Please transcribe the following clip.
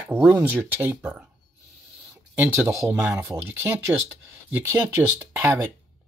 Ruins your taper into the whole manifold. You can't just have it.